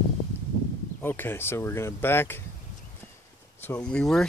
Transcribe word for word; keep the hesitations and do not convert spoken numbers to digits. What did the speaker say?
Okay, so we're gonna back. So we were.